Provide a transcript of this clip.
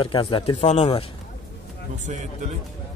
Ekansizlar. Telefon nomer 97lik.